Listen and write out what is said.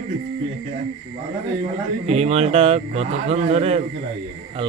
এই মালটা কতক্ষণ ধরে?